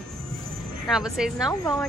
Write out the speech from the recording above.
Não, vocês não vão.